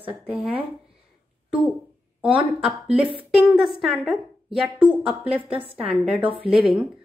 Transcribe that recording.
सकते हैं to on uplifting the standard या to uplift the standard of living.